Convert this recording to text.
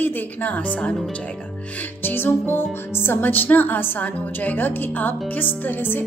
देखना आसान हो जाएगा, चीज़ों को समझना आसान हो जाएगा कि आप किस तरह से।